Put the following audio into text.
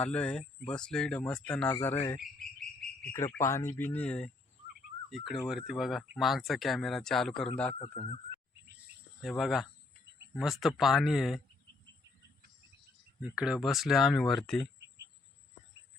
आलोय, बसलो इकडं, मस्त नजारा आहे. इकडं पाणी बिनी आहे. इकडं वरती बघा, मागचा कॅमेरा चालू करून दाखवतो मी. हे बघा, मस्त पाणी आहे. इकडं बसलोय आम्ही वरती.